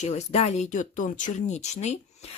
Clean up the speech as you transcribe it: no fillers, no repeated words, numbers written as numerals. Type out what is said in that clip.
Далее идет тон черничный.